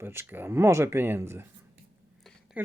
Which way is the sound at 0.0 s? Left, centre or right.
Centre.